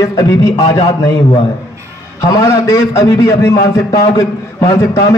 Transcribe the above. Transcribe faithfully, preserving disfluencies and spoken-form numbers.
अभी भी आज़ाद नहीं हुआ है। हमारा देश अभी भी अपनी मानसिकताओं के मानसिकता में।